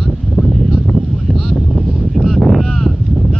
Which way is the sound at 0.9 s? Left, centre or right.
Centre.